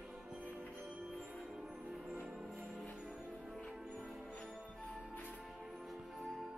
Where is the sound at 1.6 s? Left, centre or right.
Centre.